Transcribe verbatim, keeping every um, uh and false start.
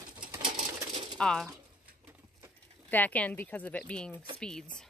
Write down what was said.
uh, back end because of it being speeds.